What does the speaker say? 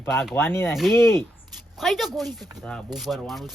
ભાગવાની નહીં. ખાઈ તો ગોળી છે. ધાબુ ભરવાનું.